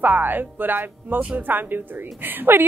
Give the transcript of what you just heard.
5, but I most of the time do 3. Wait, do